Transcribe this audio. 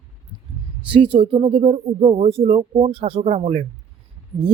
শ্রী চৈতন্যদেবের উদ্ভব হয়েছিল কোন শাসকের আমলে?